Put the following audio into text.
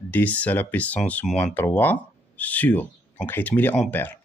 10 à la puissance moins 3 sur, donc حيت ملي امبير.